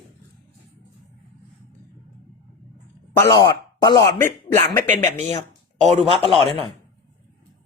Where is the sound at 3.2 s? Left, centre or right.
Centre.